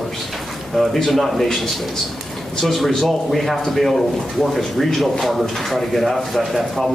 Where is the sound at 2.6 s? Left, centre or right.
Centre.